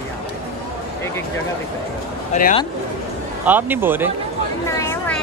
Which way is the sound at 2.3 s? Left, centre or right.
Left.